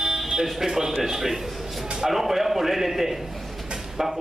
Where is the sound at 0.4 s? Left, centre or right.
Centre.